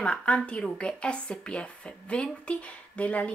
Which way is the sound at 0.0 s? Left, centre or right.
Centre.